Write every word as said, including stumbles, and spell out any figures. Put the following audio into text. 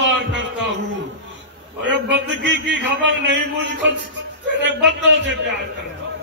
करता हूँ। अरे बंदगी की खबर नहीं मुझको, तेरे बंदों से प्यार करता हूँ।